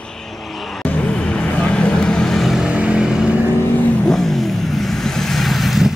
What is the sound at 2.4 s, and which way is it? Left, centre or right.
Vehicle, centre.